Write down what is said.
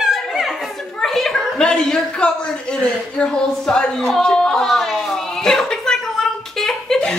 Sprayer. Maddie, you're covered in it. Your whole side of your Oh, he looks like a little kid.